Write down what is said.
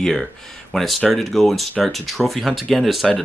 Year. When I started to go and start to trophy hunt again, I decided